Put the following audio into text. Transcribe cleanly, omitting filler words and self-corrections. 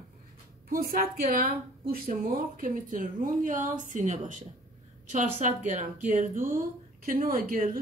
500 گرم گوشت مرغ که می‌تونه رون یا سینه باشه، 400 گرم گردو که نوع گردو.